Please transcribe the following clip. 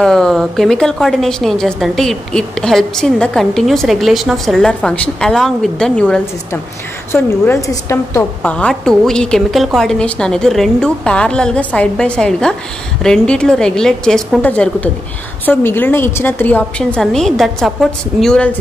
Chemical coordination ఏం చేస్తుందంటే it helps in the continuous regulation of cellular function along with the neural system. So neural సిస్టమ్తో పాటు ఈ chemical coordination అనేది రెండు ప్యారలల్గా సైడ్ బై సైడ్గా రెండిట్లో రెగ్యులేట్ చేసుకుంటూ జరుగుతుంది. సో మిగిలిన ఇచ్చిన 3 ఆప్షన్స్ అన్నీ that supports neural.